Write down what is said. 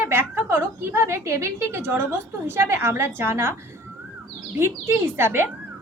ব্যাখ্যা করো কিভাবে টেবিলটিকে জড়বস্তু হিসাবে আমরা জানা ভিত্তি হিসাবে।